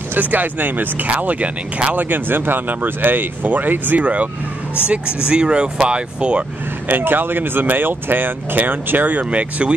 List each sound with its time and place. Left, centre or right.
0.1 s speech: right
1.0 s speech: right
2.0 s speech: right
4.0 s speech: right
4.8 s speech: right
6.9 s speech: right
9.2 s speech: right